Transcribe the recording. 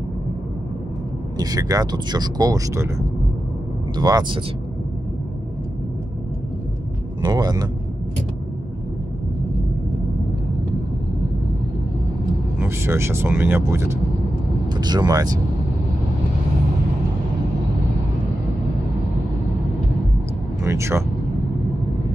Нифига, тут что, школа, что ли? 20. Ну ладно. Ну все, сейчас он меня будет поджимать. Ну и чё?